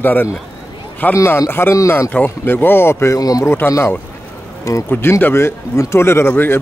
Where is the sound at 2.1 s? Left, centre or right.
Left.